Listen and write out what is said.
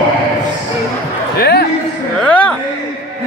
Yeah! Yeah!